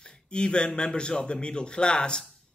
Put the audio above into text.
even members of the middle class.